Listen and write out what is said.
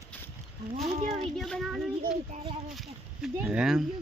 Video બનાવવાનો. એમ.